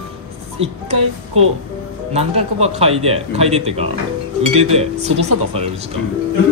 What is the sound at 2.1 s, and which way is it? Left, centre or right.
Speech, centre.